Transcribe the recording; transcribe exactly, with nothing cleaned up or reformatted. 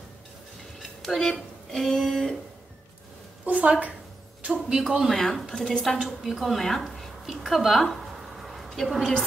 Böyle e, ufak, çok büyük olmayan, patatesten çok büyük olmayan bir kaba yapabilirsiniz.